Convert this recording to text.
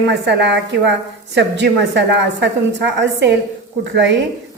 मसाला किंवा सब्जी मसाला असा तुमचा असेल कुठलाही.